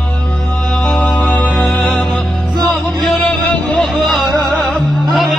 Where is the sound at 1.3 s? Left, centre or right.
Centre.